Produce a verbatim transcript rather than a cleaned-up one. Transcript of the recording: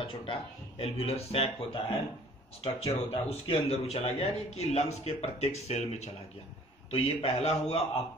छोटा alveolar sac होता है, स्ट्रक्चर होता है, उसके अंदर वो चला गया, यानी कि लंग्स के प्रत्येक सेल में चला गया। तो ये पहला हुआ। आप।